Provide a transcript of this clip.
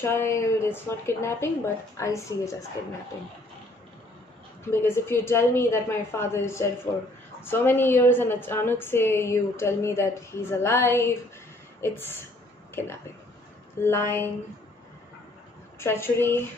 Child, it's not kidnapping, but I see it as kidnapping. Because if you tell me that my father is dead for so many years and achanak se you tell me that he's alive, it's kidnapping, lying, treachery.